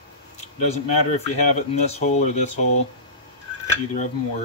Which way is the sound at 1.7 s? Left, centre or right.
Centre.